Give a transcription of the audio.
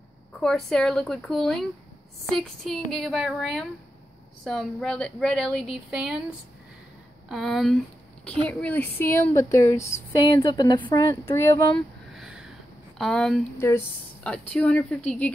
Corsair liquid cooling, 16 gigabyte RAM, some red LED fans. Can't really see them, but there's fans up in the front, three of them. There's a 250 GB.